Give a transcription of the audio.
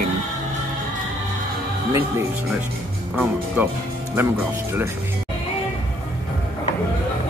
Mint leaves and it's, oh my God, lemongrass, delicious.